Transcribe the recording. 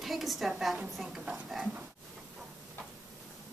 Take a step back and think about that.